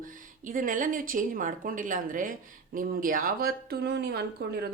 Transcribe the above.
ಇದನ್ನೆಲ್ಲ ನೀವು ಚೇಂಜ್ ಮಾಡ್ಕೊಂಡಿಲ್ಲ ಅಂದರೆ ನಿಮ್ಗೆ ಯಾವತ್ತೂ ನೀವು ಅಂದ್ಕೊಂಡಿರೋದು.